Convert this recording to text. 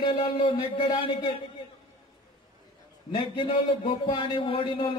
నెగ్గడానికి నెగ్గినోళ్ళు గొప్ప అని, ఓడినోళ్ళు.